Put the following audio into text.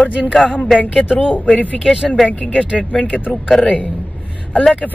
और जिनका हम बैंक के through verification, banking के स्टेटमेंट के थ्रू कर रहे हैं, अल्लाह के।